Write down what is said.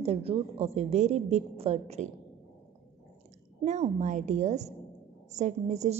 The root of a very big fir tree. "Now, my dears," said Mrs.